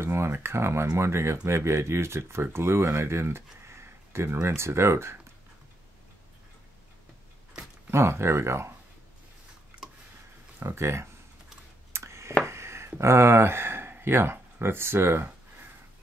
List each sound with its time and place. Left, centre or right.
0.0 s speech: right
7.9 s speech: right
9.7 s a sound: right
10.6 s speech: right
11.9 s a sound: right
12.4 s speech: right